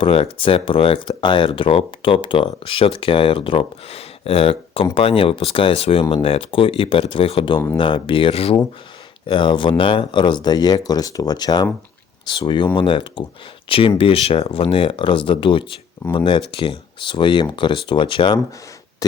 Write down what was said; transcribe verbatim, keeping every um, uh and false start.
Проект? Це проект airdrop. Тобто, що таке airdrop? Е, Компанія випускає свою монетку, і перед виходом на біржу е, вона роздає користувачам свою монетку. Чим більше вони роздадуть монетки своїм користувачам,